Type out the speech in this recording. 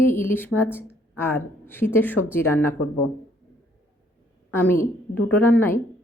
ইলিশ মাছ আর শীতের সবজি রান্না করব। আমি দুটো রান্নাই।